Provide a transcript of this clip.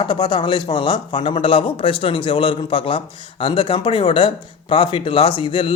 பார்த்து அனலைஸ் பண்ணலாம். ஃபண்டமெண்டலாகவும் price earnings எவ்வளோ இருக்குன்னு பார்க்கலாம். அந்த கம்பெனியோட ப்ராஃபிட் லாஸ் இது.